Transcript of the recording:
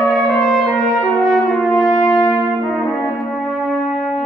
(no speech)